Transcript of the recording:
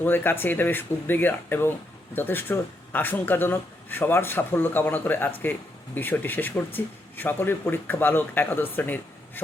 তোমাদের কাছে এটা বেশ উদ্বেগের এবং যথেষ্ট আশঙ্কাজনক। সবার সাফল্য কামনা করে আজকে বিষয়টি শেষ করছি। সকলের পরীক্ষা ভালো হোক একাদশ শ্রেণীর।